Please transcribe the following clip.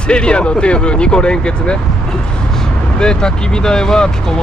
エリアのテーブル2個連結ね。で、焚き火台はピコモ。